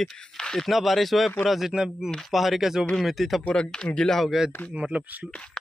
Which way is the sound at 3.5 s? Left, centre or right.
Centre.